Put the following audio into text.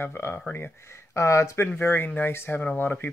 Have a hernia. It's been very nice having a lot of people.